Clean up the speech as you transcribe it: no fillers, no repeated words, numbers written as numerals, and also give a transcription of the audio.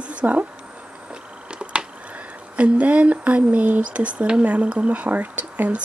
As well. And then I made this little Mamegoma heart and